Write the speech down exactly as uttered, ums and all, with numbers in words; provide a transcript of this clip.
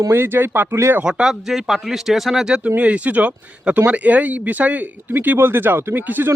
তুমি যে এই পাটুলি হঠাৎ যে এই পাটুলি স্টেশনে যে তুমি এসেছো, তা তোমার এই বিষয়ে তুমি কি বলতে চাও? তুমি কিসের জন্য?